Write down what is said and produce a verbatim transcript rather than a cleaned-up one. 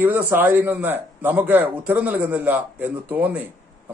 ജീവിത സാഹചര്യങ്ങളിൽ നിന്ന് നമുക്ക് ഉത്തരം നൽകുന്നില്ല എന്ന് തോന്നി.